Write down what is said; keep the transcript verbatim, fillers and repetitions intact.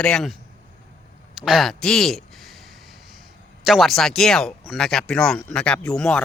ดง เอ่อที่ จังหวัดสระแก้วนะครับพี่น้องนะครับอยู่มอ